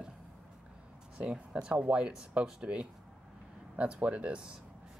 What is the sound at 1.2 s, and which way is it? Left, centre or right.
Speech, right.